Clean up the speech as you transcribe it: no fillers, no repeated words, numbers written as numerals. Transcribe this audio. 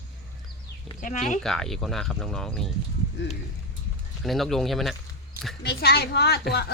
ใช่ไหม กิ้งก่าอีกัวน่าครับน้องๆนี่ อืม อันนี้นกยูงใช่ไหมเนี่ย ไม่ใช่พ่อตัว